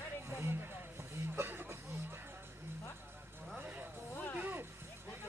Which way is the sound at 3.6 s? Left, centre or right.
Right.